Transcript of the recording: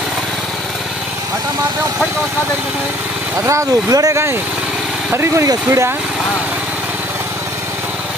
आटा मारते हो, फट का उसका। अतरा तू ब्लेड है काई? हर्री कोनी का स्पीड है? हाँ।